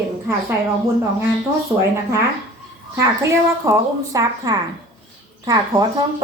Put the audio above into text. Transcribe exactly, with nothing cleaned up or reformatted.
ค่ะ ใส่ออกบุญออกงานก็สวยนะคะ ค่ะเขาเรียกว่าขออุ้มทรัพย์ค่ะ ค่ะขอท่อง